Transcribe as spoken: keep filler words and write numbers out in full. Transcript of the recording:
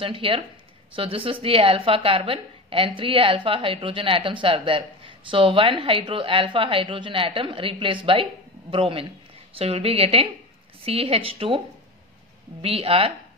Here. So this is the alpha carbon and three alpha hydrogen atoms are there. So one hydro alpha hydrogen atom replaced by bromine. So you will be getting C H two B R.